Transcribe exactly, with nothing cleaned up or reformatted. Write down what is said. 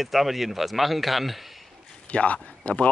Jetzt damit jedenfalls machen kann. Ja, da braucht